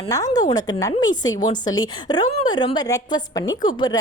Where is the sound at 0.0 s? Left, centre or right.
Centre.